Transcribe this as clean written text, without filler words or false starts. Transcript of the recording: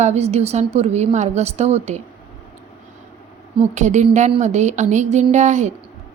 22 दिवसांपूर्वी मार्गस्थ होते. मुख्य दिंड्यांमध्ये अनेक दिंड्या आहेत.